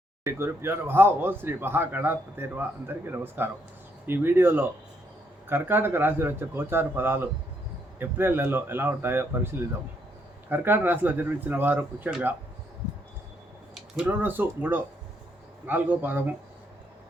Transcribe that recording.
శ్రీ గురుభ్యో నమః. ఓం శ్రీ మహాగణాధిపతే నమః. అందరికీ నమస్కారం. ఈ వీడియోలో కర్కాటక రాశిలో వచ్చే గోచార ఫలాలు ఏప్రిల్ నెలలో ఎలా ఉంటాయో పరిశీలిద్దాం. కర్కాటక రాశిలో జన్మించిన వారు ముఖ్యంగా పునర్వసు మూడో నాలుగో పాదము,